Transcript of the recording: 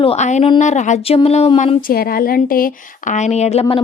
ఆయనున్న రాజ్యంలో మనం చేరాలంటే ఆయన ఎడల మనం.